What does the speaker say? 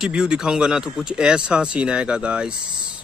View दिखाऊंगा ना तो कुछ ऐसा सीन आएगा गाइस।